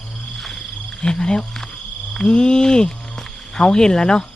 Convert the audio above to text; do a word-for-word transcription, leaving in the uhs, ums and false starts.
เห็นมาแล้ว นี่ เฮาเห็นแล้วเนาะ